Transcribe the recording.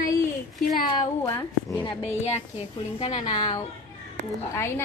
Hii kila ua lina bei yake kulingana na aina.